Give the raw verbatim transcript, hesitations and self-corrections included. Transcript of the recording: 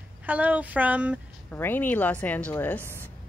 Hello from rainy Los Angeles.